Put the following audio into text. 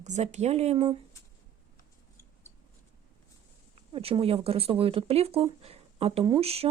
Зап'ялюємо. Чому я використовую тут плівку? А тому що